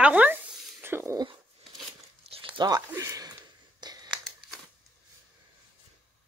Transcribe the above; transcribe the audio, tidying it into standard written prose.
That one? Oh, thought.